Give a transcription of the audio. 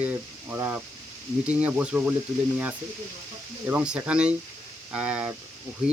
ওরা মিটিংয়ে বসবো বলে তুলে নিয়ে আসে এবং সেখানেই।